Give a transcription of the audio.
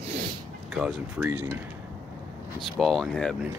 causing freezing and spalling happening.